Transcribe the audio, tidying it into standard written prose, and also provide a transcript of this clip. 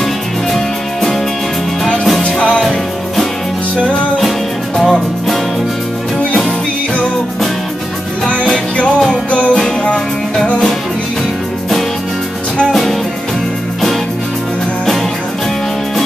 As the tide turns on, do you feel like you're going under? Please tell me what I can.